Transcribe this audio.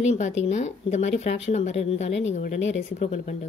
பார்த்தீங்கன்னா இந்த மாதிரி ஃப்ராக்ஷன் நம்பர் இருந்தாலே நீங்கள் உடனே ரெசிப்ரோக்கல் பண்ணுங்க.